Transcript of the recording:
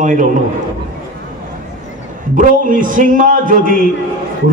Rao no. Brouh ni singma jodi.